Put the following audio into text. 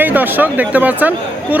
এই দর্শক দেখতে পাচ্ছেন।